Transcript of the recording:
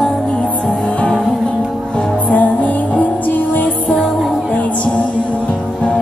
你自由，十暝温柔的所有代志。